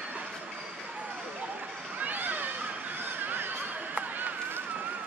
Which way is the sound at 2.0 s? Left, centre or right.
Right.